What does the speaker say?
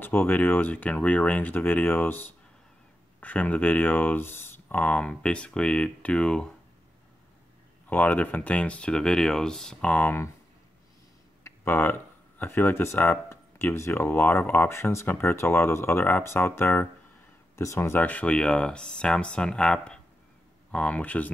Multiple videos, you can rearrange the videos, trim the videos, basically do a lot of different things to the videos. But I feel like this app gives you a lot of options compared to a lot of those other apps out there. This one's actually a Samsung app, which is